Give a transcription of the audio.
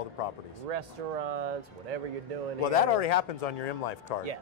All the properties. Restaurants, whatever you're doing. Well, that already happens on your MLife card.